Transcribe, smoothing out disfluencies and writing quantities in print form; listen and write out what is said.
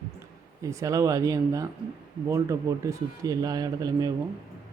இது செலவு அதிகம்தான். போல்ட்டை போட்டு சுற்றி எல்லா இடத்துலையுமேவும்.